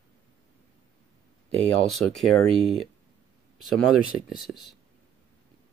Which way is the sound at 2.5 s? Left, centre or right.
Right.